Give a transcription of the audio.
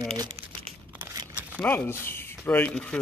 It's not as straight and crisp.